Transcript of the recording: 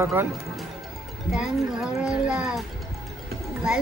କ'ଣ? ତାଙ୍କ ଘର ହେଲା।